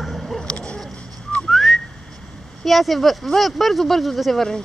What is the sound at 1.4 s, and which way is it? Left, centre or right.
Whistling, centre.